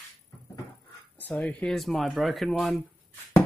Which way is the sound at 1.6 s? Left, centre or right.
Centre.